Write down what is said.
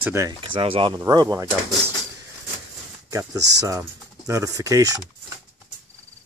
Today, because I was out on the road when I got this notification.